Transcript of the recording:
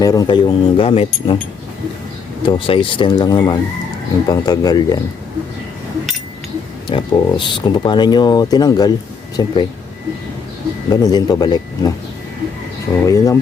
Meron kayong gamit, no? Ito, size 10 lang naman yung pangtanggal dyan. Tapos kung paano nyo tinanggal, siyempre ganun din pabalik, no? So yun lang.